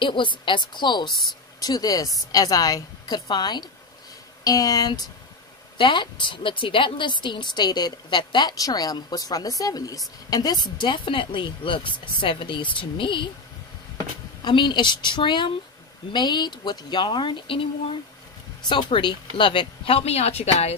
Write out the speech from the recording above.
It was as close to this as I could find. And that, let's see, that listing stated that that trim was from the 70s. And this definitely looks 70s to me. I mean, is trim made with yarn anymore? So pretty. Love it. Help me out, you guys.